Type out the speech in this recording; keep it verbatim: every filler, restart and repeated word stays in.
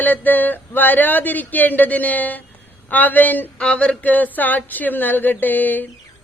സ്ഥലത്ത് വരാതിരിക്കേണ്ടതിന് അവൻ അവർക്ക് സാക്ഷ്യം നൽകട്ടെ.